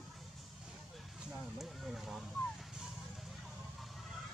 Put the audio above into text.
ដើរមិនអត់មានអារម្មណ៍។